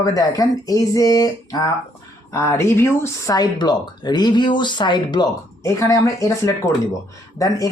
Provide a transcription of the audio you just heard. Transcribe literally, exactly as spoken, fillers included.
দেখেন, এই যে review site block, review site block, এখানে আমরা এটা সিলেক্ট করে দিব। দেন।